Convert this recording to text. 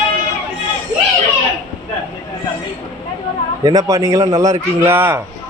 என்னப்பா நீங்களாம் நல்லா இருக்கீங்களா?